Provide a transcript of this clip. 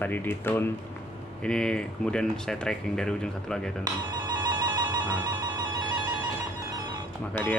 Tadi di tone ini kemudian saya tracking dari ujung satu lagi ya teman-teman. Nah, maka dia.